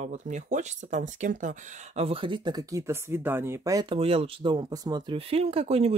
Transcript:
Вот мне хочется там с кем-то выходить на какие-то свидания. Поэтому я лучше дома посмотрю фильм какой-нибудь.